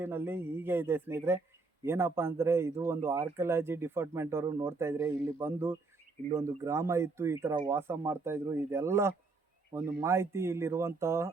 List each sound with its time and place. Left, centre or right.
0.0 s a man's voice: centre